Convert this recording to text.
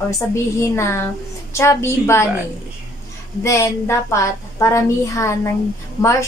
Or sabihin na Chubby Bunny. Then, dapat paramihan ng.